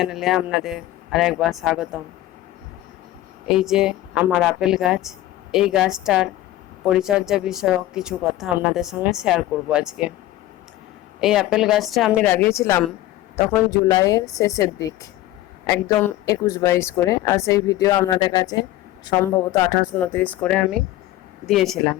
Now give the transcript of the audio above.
চ্যানেলে আপনাদের আর একবার স্বাগতম। এই যে আমার আপেল গাছ, এই গাছটার পরিচর্যা বিষয়ক কিছু কথা আপনাদের সঙ্গে শেয়ার করব আজকে। এই আপেল গাছটা আমি লাগিয়েছিলাম তখন জুলাইয়ের শেষের দিক, একদম 21-22 করে, আর সেই ভিডিও আপনাদের কাছে সম্ভবত 28-29 করে আমি দিয়েছিলাম।